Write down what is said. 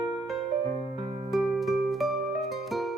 (no speech)